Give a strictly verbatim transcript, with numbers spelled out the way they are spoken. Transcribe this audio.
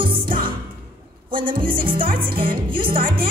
Stop. When the music starts again, you start dancing.